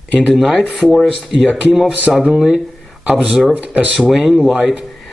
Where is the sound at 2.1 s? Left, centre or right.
Centre.